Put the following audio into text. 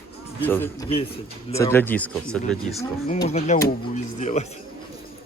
10, 10. Це для дисків, це для дисків. Ну, можно для обуви сделать.